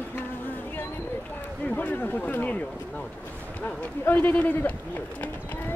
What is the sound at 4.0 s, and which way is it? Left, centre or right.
Bird, left.